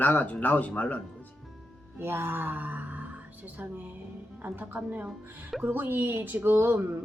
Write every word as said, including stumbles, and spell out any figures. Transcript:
나가지고 나오지 말라는 거지. 이야, 세상에 안타깝네요. 그리고 이 지금.